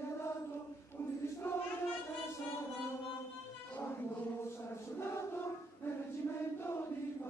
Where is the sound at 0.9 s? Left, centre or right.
Left.